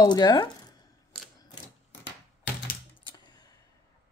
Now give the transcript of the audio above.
Rode.